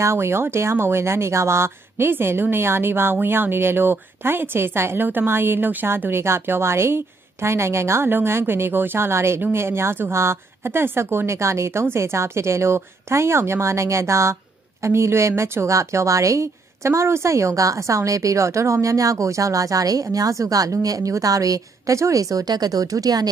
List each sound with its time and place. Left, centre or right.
0.0 s speech: right